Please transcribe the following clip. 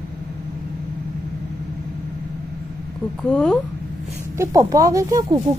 कुकू, ते पापा आ गए क्या कुकू?